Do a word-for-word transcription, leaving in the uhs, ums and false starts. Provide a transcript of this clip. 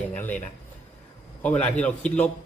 อย่างนั้นเลยนะ เพราะเวลาที่เราคิดลบ